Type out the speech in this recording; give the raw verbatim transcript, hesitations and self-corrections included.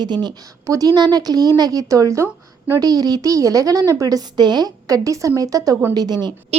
ಇದ್ದೀನಿ. ಪುದೀನಾನ ಕ್ಲೀನಾಗಿ ತೊಳೆದು ನೋಡಿ, ಈ ರೀತಿ ಎಲೆಗಳನ್ನು ಬಿಡಿಸದೆ ಕಡ್ಡಿ ಸಮೇತ ತಗೊಂಡಿದ್ದೀನಿ.